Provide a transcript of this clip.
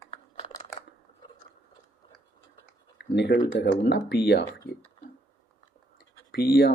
நிகழ்தகவுன்னா P of A. P.